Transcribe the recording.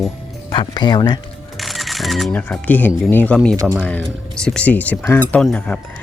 ผักแพรวนะ อันนี้นะครับที่เห็นอยู่นี่ก็มีประมาณ 14-15 ต้นนะครับ